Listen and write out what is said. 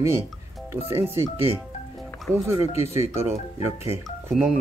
또 센스 있게 호스를 낄 수 있도록 이렇게 구멍.